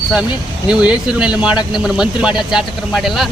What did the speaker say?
ಸ್ವಾಮಿ, ನೀವು AC ರೂಮ್ನಲ್ಲಿ ಮಾಡಕ್ಕೆ ನಿಮ್ಮನ್ನು ಮಂತ್ರಿ ಮಾಡಿ ಶಾಸಕರು ಮಾಡಿಲ್ಲ.